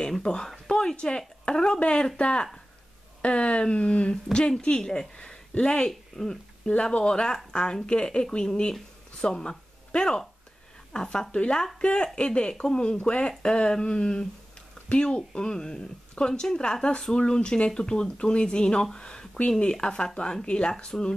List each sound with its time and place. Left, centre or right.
0.2 s speech: centre
6.7 s speech: left